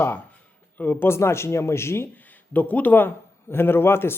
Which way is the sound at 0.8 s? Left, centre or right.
Left.